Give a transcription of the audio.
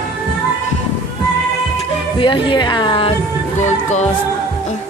We are here at Gold Coast.